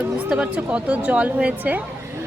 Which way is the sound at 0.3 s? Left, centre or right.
Centre.